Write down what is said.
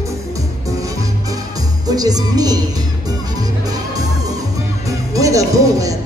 Which is me with a bullwhip.